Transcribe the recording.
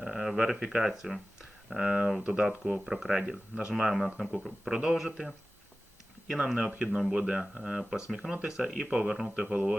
Верифікацію в додатку ProCredit. Нажимаємо на кнопку "Продовжити". І нам необхідно буде посміхнутися і повернути голову.